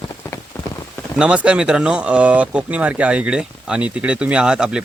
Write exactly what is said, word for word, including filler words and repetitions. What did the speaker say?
नमस्कार मित्रांनो, अ, कोकणी मार्के आहे इकडे आणि तिकडे तुम्ही आहात आपले.